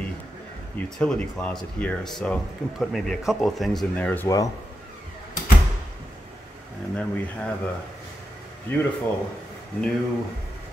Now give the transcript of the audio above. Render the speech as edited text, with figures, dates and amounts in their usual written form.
Utility closet here, so you can put maybe a couple of things in there as well. And then we have a beautiful new